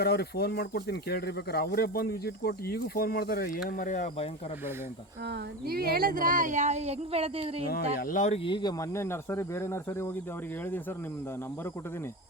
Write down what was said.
ಅವ್ರಿಗೆ ಫೋನ್ ಮಾಡ್ಕೊಡ್ತೀನಿ, ಕೇಳ್ರಿ ಬೇಕಾದ್ರೆ. ಅವರೇ ಬಂದು ವಿಸಿಟ್ ಕೊಟ್ಟು ಈಗೂ ಫೋನ್ ಮಾಡ್ತಾರೆ, ಏನ್ ಮರೆಯ ಭಯಂಕರ ಬೆಳೆದೆ ಅಂತ. ನೀವ್ ಹೇಳಿದ್ರ ಹೆಂಗ್ ಬೆಳೆದಿದ್ರಿ ಅಂತ? ಎಲ್ಲ ಅವ್ರಿಗೆ ಈಗ ಮೊನ್ನೆ ನರ್ಸರಿ, ಬೇರೆ ನರ್ಸರಿ ಹೋಗಿದ್ದೆ, ಅವ್ರಿಗೆ ಹೇಳಿದೀನಿ ಸರ್, ನಿಮ್ದು ನಂಬರ್ ಕೊಟ್ಟಿದ್ದೀನಿ.